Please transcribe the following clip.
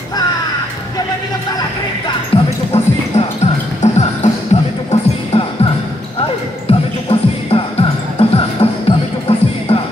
¡Ah! ¡Bienvenidos a la cripta! Dame tu cosita, dame tu cosita, ay, dame tu cosita, dame tu cosita.